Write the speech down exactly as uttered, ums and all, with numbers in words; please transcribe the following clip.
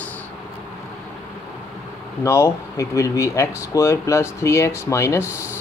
Now it will be x square plus three x minus.